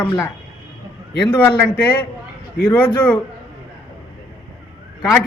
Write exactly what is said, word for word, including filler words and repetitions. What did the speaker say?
ఎందువల్లంటే ఈరోజు కాకి.